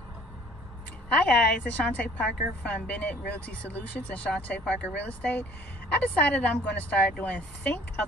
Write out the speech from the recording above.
Hi guys, it's Shante Parker from Bennett Realty Solutions and Shante Parker Real Estate. I decided I'm going to start doing Think